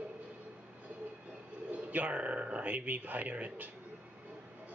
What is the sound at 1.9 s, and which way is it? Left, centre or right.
Speech, right.